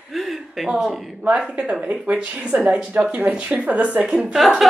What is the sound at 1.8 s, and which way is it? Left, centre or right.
A woman's voice, right.